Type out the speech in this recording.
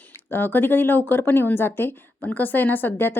कधी कधी लवकर पण येऊन जाते, पण कसं आहे ना सध्या.